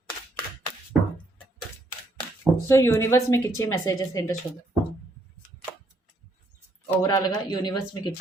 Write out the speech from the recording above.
So universe మీకు ఇచ్చే messages ఏంటో చూద్దాం. ఓవరాల్గా యూనివర్స్ మీకు ఇచ్చే